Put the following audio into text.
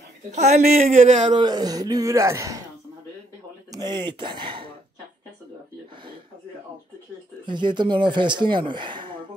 Han ligger där och lurar. Nej, Vi ser om det är några fästingar nu.